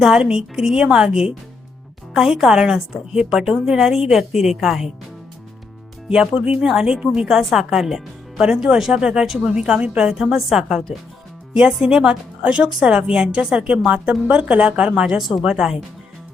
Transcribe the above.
धार्मिक क्रियेमागे काही कारण असतं हे पटवून देणारी ही व्यक्तिरेखा आहे. यापूर्वी मी अनेक भूमिका साकारल्या, परंतु अशा प्रकारची भूमिका मी प्रथमच साकारतोय. या सिनेमात अशोक सराफ यांच्यासारखे मातंबर कलाकार माझ्यासोबत आहेत.